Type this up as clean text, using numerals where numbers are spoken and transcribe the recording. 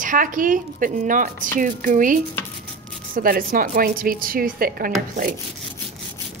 Tacky, but not too gooey, so that it's not going to be too thick on your plate.